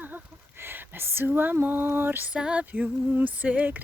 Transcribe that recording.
Mas su amor sabe un segredo.